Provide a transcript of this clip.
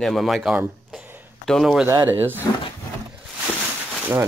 Yeah, my mic arm. Don't know where that is. Not